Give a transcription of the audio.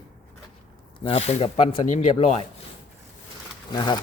นะครับเป็นกับปั้นสนิมเรียบร้อย นะครับ